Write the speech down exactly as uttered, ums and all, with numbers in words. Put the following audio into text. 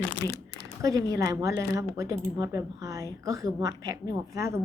นี่ก็จะมีหลาย mod เลยนะครับผมก็จะมี mod แวมไพร์ก็คือ mod pack ที่ผมสร้างสม